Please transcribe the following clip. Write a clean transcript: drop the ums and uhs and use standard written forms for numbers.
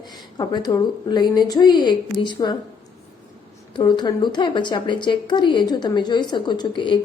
આપણે થોડું લઈને જોઈએ એક ડીશમાં, થોડું ઠંડુ થાય પછી આપણે ચેક કરીએ. જો તમે જોઈ શકો છો કે એક